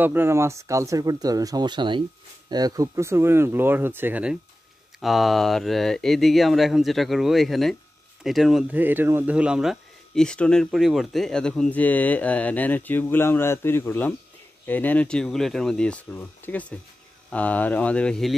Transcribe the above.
আপনারা মাছ কালচার করতে পারবেন, সমস্যা নাই। খুব প্রচুর পরিমাণ ব্লোয়ার হচ্ছে এখানে। আর এইদিকে আমরা এখন যেটা করব, এখানে এটার মধ্যে হলো আমরা স্টোনের পরিবর্তে এতক্ষণ যে ন্যানো টিউবগুলো আমরা তৈরি করলাম, এই ন্যানো টিউবগুলো এটার মধ্যে ইউজ করবো, ঠিক আছে। আর আমাদের।